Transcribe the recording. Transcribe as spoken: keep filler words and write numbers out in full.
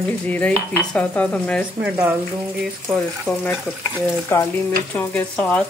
अभी ज़ीरा ही पीसा था तो मैं इसमें डाल दूँगी इसको, और इसको मैं काली मिर्चों के साथ।